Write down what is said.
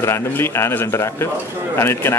Randomly and is interactive, and it can